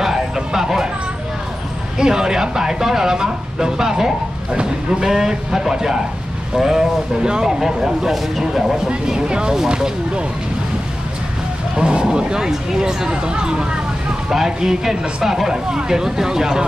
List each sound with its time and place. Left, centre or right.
0.0 s a sound: centre
2.0 s speech: centre
4.5 s speech: right
5.0 s speech: centre
8.8 s speech: right
11.7 s speech: right